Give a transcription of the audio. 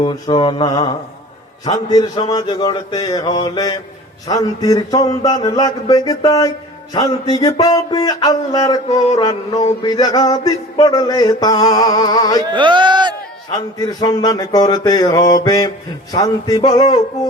ঘোষণা। শান্তির সমাজ গড়তে হলে শান্তির সন্ধান লাগবে তাই, শান্তিকে পাবে আল্লাহর কোরআন নবীর হাদিস পড়লে তাই। শান্তির সন্ধান করতে হবে, শান্তি বলো।